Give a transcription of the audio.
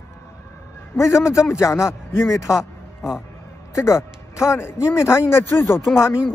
为什么这么讲呢？因为他啊，因为他应该遵守中华民国。